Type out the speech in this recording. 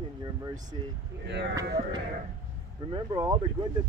In your mercy. Hear our prayer. Remember all the good that